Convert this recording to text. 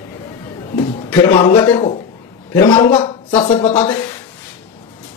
फिर मारूंगा तेरे को, फिर मारूंगा, सच सच बता दे।